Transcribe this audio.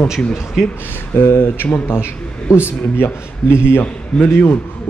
Centimètres cubes، 18 و700 اللي هي مليون.